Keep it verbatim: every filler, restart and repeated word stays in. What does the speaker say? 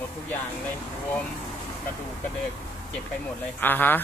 หมดทุกอย่างเลยบวมกระดูกกระเดิกเจ็บไปหมดเลย อ่าฮะ